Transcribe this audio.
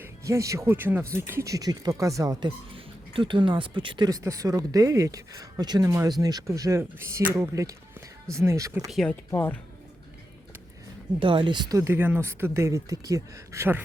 Я ще хочу на взутті чуть-чуть показати. Тут у нас по 449, а що немає знижки, вже всі роблять знижки 5 пар. Далі 199 такі шарфи.